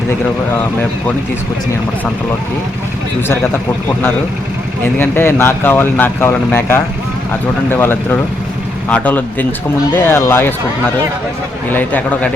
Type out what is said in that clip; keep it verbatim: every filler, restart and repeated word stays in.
దగ్గర ఆ, మేపుకొని తీసుకొచ్చినాయి అనమాట సంతలోకి. చూశారు కదా, కొట్టుకుంటున్నారు. ఎందుకంటే నాకు కావాలి, నాకు కావాలని మేక. ఆ చూడండి, వాళ్ళిద్దరు ఆటోలో దించకముందే లాగేసుకుంటున్నారు. వీళ్ళైతే ఎక్కడో.